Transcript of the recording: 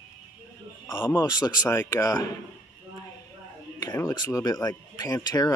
Almost looks like, kind of looks a little bit like Pantera.